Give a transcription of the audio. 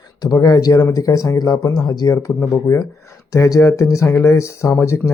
तर बघा, ह्या GRमध्ये काय सांगितलं, आपण हा GR पूर्ण बघूया. तर ह्या GR त्यांनी सांगितलं आहे, सामाजिक न्याय.